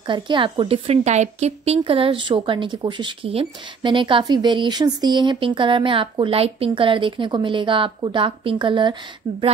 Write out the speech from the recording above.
करके आपको different type के pink colour show करने की कोशिश की है। मैंने काफ़ी वेरिएशंस दिए हैं पिंक कलर में, आपको light pink colour देखने को मिलेगा, आपको dark pink colour,